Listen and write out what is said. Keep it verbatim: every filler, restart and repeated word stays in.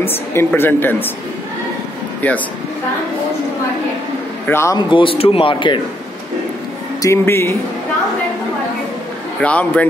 In present tense. Yes. Ram goes to market. Ram goes to market. Team B. Ram went to market. Ram went.